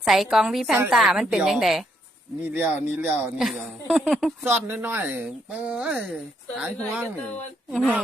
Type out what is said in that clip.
ใส่กองวีแพนตามันเป็นยังไง นี่แล้วนี่แล้วนี่แล้ว ซ่อนน้อยๆเอ้ยหายห่วงนี่ อื้อหื